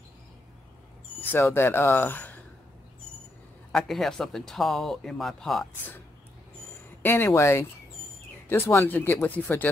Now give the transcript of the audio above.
So that I can have something tall in my pots. Anyway, just wanted to get with you for just